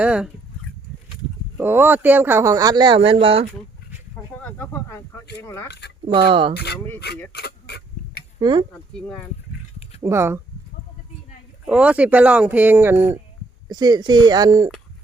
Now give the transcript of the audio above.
อ โอ้ เตรียมเข้าห้องอัดแล้วแม่นบ่ ของห้องอัดก็ห้องอัดเขาเองละ บ่ เราไม่ได้เสีย หืม อัดทีมงาน บ่ โอ้ สิไปร้องเพลงอัน สิอัน